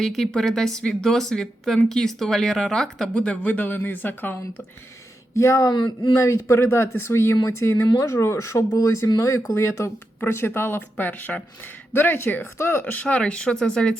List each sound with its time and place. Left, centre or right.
0.0 s a woman's voice: centre
3.2 s speech: left
5.3 s speech: left
10.2 s speech: left
12.8 s a woman's voice: left